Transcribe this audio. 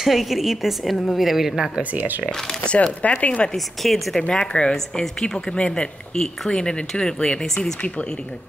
So you could eat this in the movie that we did not go see yesterday. So the bad thing about these kids with their macros is people come in that eat clean and intuitively, and they see these people eating like